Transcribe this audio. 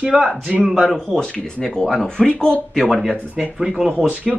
はジンバル方式ですね。こう、振り子って呼ばれるやつですね。振り子の方式を